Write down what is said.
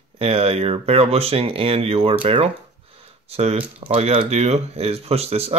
your barrel bushing, and your barrel. So all you got to do is push this